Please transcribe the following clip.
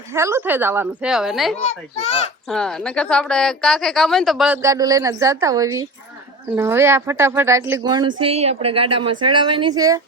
હેલું થઈ જવાનું છે હવે, નહીં? હા, નકર તો આપણે કાંઈ કામ હોય ને તો બળદ ગાડું લઈને જ જતા હોય. અને હવે આ ફટાફટ આટલી ગોણું છે ઈ આપણે ગાડામાં ચડાવવાની છે.